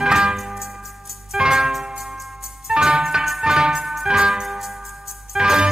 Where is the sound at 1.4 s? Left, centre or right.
Centre.